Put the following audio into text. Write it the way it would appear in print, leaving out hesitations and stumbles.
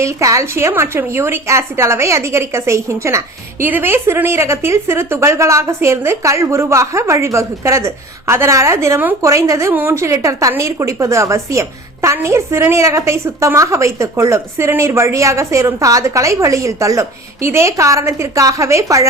Calcium மற்றும் uric acid அளவை அதிகரிக்க செய்கின்றன. இதுவே சிறுநீரகத்தில் சிறு துகள்களாக சேர்ந்து கல் உருவாக வழிவகுக்கிறது. அதனால தினமும் குறைந்தது 3 லிட்டர் தண்ணீர் குடிப்பது அவசியம். தண்ணீர் சிறுநீரகத்தை சுத்தமாக வைத்துக் கொள்ளும். சிறுநீர் வழியாக சேரும் தாதுக்களை வெளியில் தள்ளும். இதே காரணத்திற்காகவே பழ